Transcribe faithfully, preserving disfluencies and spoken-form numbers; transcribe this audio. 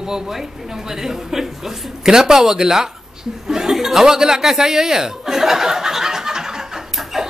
Boboiboy, nombor telefon kosong. Kenapa awak gelak? Awak gelakkan saya ya?